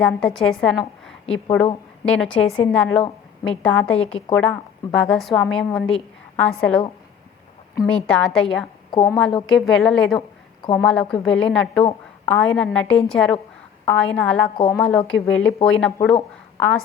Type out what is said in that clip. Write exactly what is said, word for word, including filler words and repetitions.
ఇదంతా చేశాను. ఇప్పుడు నేను చేసిన దానిలో మీ తాతయ్యకి కూడా భాగస్వామ్యం ఉంది. అసలు మీ తాతయ్య కోమాలోకి వెళ్ళలేదు, కోమాలోకి వెళ్ళినట్టు ఆయన నటించారు. ఆయన అలా కోమాలోకి వెళ్ళిపోయినప్పుడు ఆ.